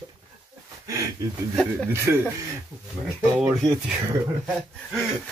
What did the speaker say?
भित्र भित्र तोड्यो त्यो।